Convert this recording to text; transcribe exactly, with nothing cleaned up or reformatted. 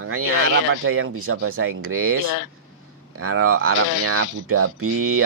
Ya, Makanya Arab ya. ada yang bisa bahasa Inggris. Ya. Kalau Arabnya Abu Dhabi.